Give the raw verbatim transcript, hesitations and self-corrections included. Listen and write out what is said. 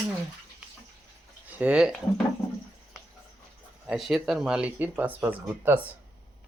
সে এসে তার মালিকের পাঁচ পাঁচ ঘুরতাছে।